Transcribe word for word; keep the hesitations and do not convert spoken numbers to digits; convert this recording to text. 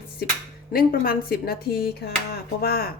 สิบนึ่งประมาณ สิบ นาทีค่ะ เพราะว่า